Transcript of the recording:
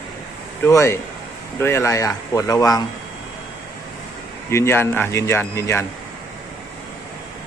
ด้วยอะไรอ่ะโปรดระวัง ยืนยัน อ่ะ ยืนยัน ยืนยัน